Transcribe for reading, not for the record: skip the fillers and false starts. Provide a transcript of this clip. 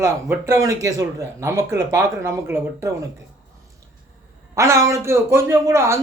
வெற்றவனுக்கே சொல்கிறேன், நமக்குள்ள பார்க்குற நமக்குள்ள வெற்றவனுக்கு. ஆனால் அவனுக்கு கொஞ்சம் கூட.